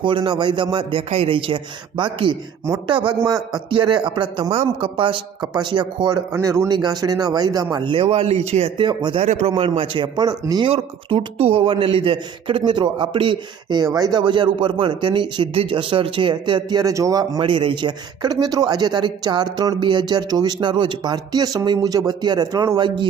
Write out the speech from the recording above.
ખોળના વાયદામાં દેખાઈ રહી છે. બાકી મોટા ભાગમાં અત્યારે આપણા તમામ કપાસ, કપાસિયા ખોળ અને રૂની ગાંસડીના વાયદામાં લેવાલી છે તે વધારે પ્રમાણમાં છે. પણ ન્યુયોર્ક તૂટતું હોવાને લીધે ખેડૂત મિત્રો, આપણી વાયદા બજાર ઉપર પણ તેની સીધી જ અસર છે તે અત્યારે જોવા મળી રહી છે. ખેડૂત મિત્રો, આજે તારીખ 4/3/2024ના રોજ ભારતીય સમય મુજબ અત્યારે 3 વાગી.